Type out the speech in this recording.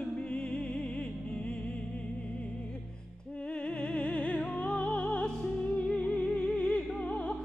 に手足が。